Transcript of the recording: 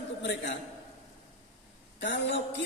Untuk mereka, kalau